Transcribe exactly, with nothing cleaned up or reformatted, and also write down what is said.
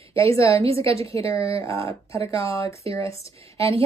Yeah, he's a music educator, uh, pedagogue, theorist, and he